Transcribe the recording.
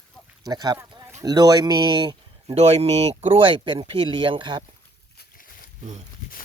นะครับ โดยมีกล้วยเป็นพี่เลี้ยงครับ